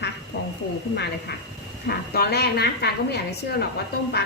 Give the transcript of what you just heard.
พองฟูขึ้นมาเลยค่ะ ค่ะ ตอนแรกนะการก็ไม่อยากจะเชื่อหรอกว่าต้มปลา